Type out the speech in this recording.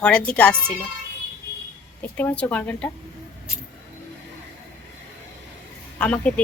ঘরের দিকে আসছিল, দেখতে পাচ্ছ গরগেলটা আমাকে।